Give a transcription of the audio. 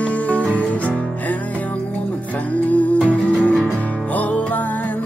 And a young woman found, all lying.